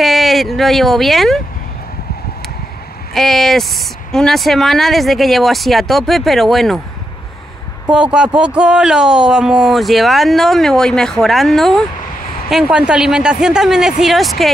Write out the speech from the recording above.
Que lo llevo bien. Es una semana desde que llevo así a tope, pero bueno, poco a poco lo vamos llevando, me voy mejorando. En cuanto a alimentación, también deciros que